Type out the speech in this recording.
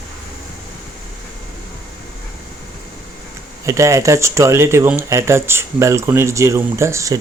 এটা attach toilet এবং attach ব্যালকনির যে রুমটা।